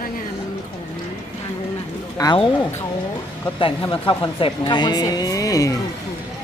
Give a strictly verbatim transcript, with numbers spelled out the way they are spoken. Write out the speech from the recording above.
นักงานของทางโรงหนัง เอา เขา เขาแต่งให้มันเข้าคอนเซปต์ไง เข้าคอนเซ็ปต์ถูกถูก